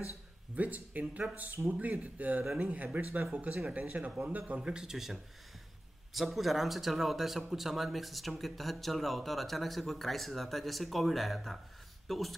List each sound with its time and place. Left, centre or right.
0.6 s speech: right
4.6 s speech: centre